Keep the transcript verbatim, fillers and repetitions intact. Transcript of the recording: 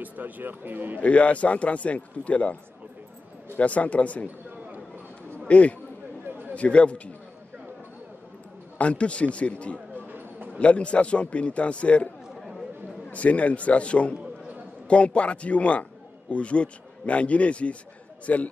Stagiaires qui... Il y a cent trente-cinq, tout est là. Il y a cent trente-cinq. Et je vais vous dire, en toute sincérité, l'administration pénitentiaire, c'est une administration comparativement aux autres, mais en Guinée ici, c'est.